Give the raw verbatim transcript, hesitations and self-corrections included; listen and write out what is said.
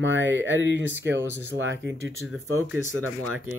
My editing skills is lacking due to the focus that I'm lacking.